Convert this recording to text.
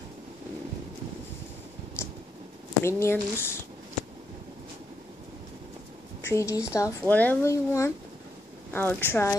Minions, 3D stuff, whatever you want. I'll try.